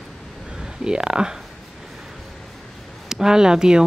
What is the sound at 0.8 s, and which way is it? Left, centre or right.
Speech, centre.